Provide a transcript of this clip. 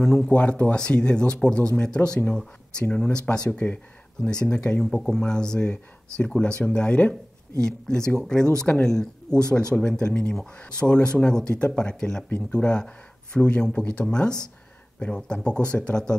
En un cuarto así de 2 por 2 metros, sino en un espacio donde sientan que hay un poco más de circulación de aire. Y les digo, reduzcan el uso del solvente al mínimo. Solo es una gotita para que la pintura fluya un poquito más, pero tampoco se trata.